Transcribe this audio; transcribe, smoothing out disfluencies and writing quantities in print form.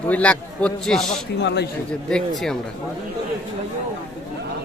2,25,000 এই যে দেখছি আমরা।